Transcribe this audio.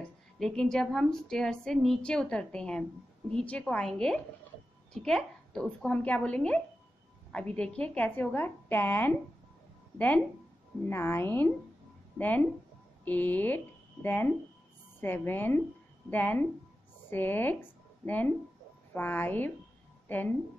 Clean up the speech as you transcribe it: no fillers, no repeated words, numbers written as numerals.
लेकिन जब हम स्टेयर्स से नीचे उतरते हैं, नीचे को आएंगे, ठीक है, तो उसको हम क्या बोलेंगे? अभी देखिए कैसे होगा, 10 then 9 then 8 then 7 then 6 then 5 then।